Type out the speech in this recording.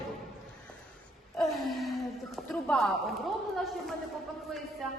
Труба оброблена, щоб ми не попеклися.